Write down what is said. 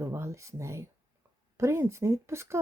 Милувались нею. Принц не відпускав.